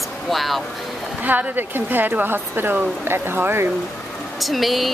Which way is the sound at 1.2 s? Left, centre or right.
Right.